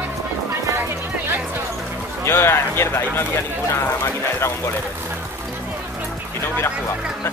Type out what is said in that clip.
Yo, mierda, ahí no había ninguna máquina de Dragon Ball Heroes. Si no hubiera jugado.